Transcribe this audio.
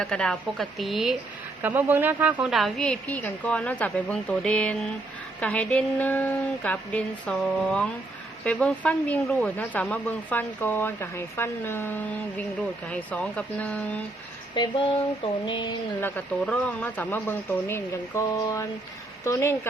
แล้วก็ดาวปกติก็มาเบิ่งแนวทางของดาว VIP กันก่อนเนาะจ้ะไปเบิ่งตัวเด่นก็ให้เด่น1กับเด่น2ไปเบิ่งฟันวิ่งรูดนะจ๊ะมาเบิ่งฟันก่อนก็ให้ฟัน1วิ่งรูดก็ให้2กับ1ไปเบิ่งตัวเน้นแล้วก็ตัวรองเนาะจ๊ะมาเบิ่งตัวเน้นกันก่อนตัวเน้นก